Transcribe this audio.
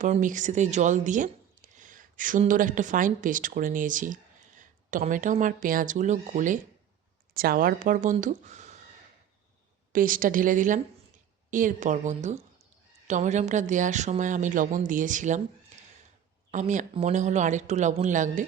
পর মিক্সিতে জল দিয়ে সুন্দর একটা ফাইন পেস্ট করে নিয়েছি। টমেটো আর পেঁয়াজগুলো গলে যাওয়ার পর বন্ধু পেস্টটা ঢেলে দিলাম। এরপর বন্ধু টমেটোটা দেওয়ার সময় আমি লবণ দিয়েছিলাম, আমি মনে হলো আরেকটু লবণ লাগবে।